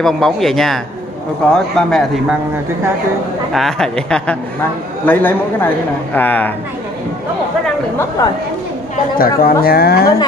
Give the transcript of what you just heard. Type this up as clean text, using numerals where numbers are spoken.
Bong bóng vậy nha. Đâu có, ba mẹ thì mang cái khác chứ. À vậy hả? Mang lấy mỗi cái này thôi này. À. Có một cái răng bị mất rồi. Chào con nhá.